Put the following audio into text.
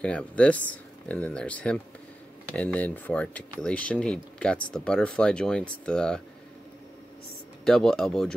Gonna have this, and then there's him. And then for articulation, he got the butterfly joints, the double elbow joint.